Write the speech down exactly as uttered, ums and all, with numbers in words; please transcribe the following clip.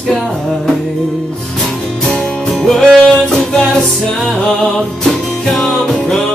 Skies. Words without a sound coming from.